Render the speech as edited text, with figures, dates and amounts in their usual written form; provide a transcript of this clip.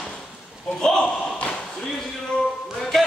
Control! 3-0.